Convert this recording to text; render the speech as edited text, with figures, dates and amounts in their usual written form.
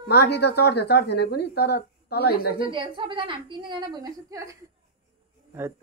माथि त चढ्थ्यो चढ्थेन कुनि, तर तल हिँड्दाखेरि। सबैजना हामी तिनजना भुइँमा सुत्थ्यो।